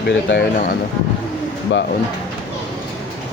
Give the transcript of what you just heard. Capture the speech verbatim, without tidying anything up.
Bili tayo ng ano, baon.